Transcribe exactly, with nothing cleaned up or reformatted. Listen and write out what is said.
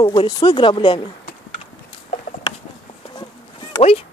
Рисуй граблями. Ой.